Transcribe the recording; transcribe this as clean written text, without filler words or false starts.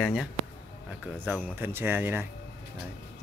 Nhé. Cửa rồng thân tre như này. Đấy.